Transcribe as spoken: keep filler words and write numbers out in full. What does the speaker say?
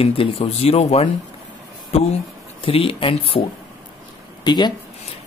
गिनती लिखो, zero one two three and four, ठीक है।